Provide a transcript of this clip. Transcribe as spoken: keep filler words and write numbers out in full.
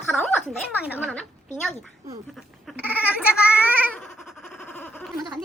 다 나온 것 같은데? 생방이다. 웬만하면? 민혁이다. 응. 남자방. 먼저 간대.